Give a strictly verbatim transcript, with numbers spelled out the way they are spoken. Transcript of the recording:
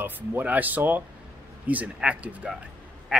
From what I saw, he's an active guy.